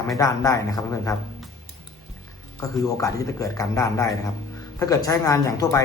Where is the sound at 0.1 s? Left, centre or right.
Centre.